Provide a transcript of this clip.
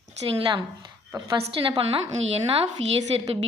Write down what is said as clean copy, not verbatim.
சரிங்களா? இப்போ ஃபஸ்ட்டு என்ன பண்ணால், இங்கே என் ஆஃப் ஏ சேர்ப்பு பி.